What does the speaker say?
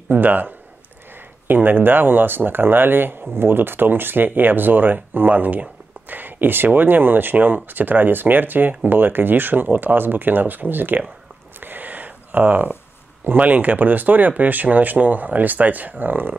Да, иногда у нас на канале будут в том числе и обзоры манги. И сегодня мы начнем с «Тетради смерти» Black Edition от Азбуки на русском языке. Маленькая предыстория, прежде чем я начну листать.